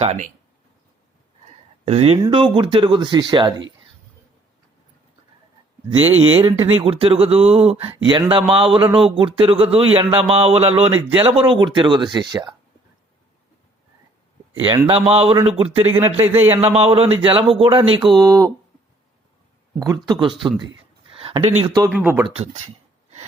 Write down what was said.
కానీ రెండూ గుర్తెరుగదు శిష్య. అది ఏ రెంటిని గుర్తెరుగదు? ఎండమావులను గుర్తెరుగదు, ఎండమావులలోని జలమును గుర్తెరుగదు శిష్య. ఎండమావులను గుర్తెరిగినట్లయితే ఎండమావులోని జలము కూడా నీకు గుర్తుకొస్తుంది, అంటే నీకు తోపింపబడుతుంది.